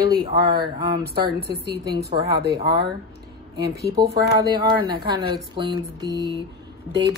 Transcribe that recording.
Really are starting to see things for how they are and people for how they are, and that kind of explains the day.